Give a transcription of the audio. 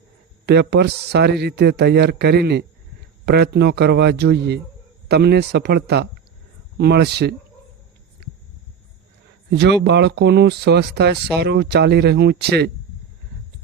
Papers સારી રીતે તૈયાર કરીને પ્રયત્નો કરવા જોઈએ, તમને સફળતા મળશે. જો બાળકોનું સ્વાસ્થ્ય સારું ચાલી રહ્યું છે.